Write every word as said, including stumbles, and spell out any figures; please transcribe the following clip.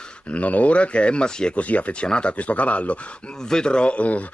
Non ora che Emma si è così affezionata a questo cavallo. Vedrò.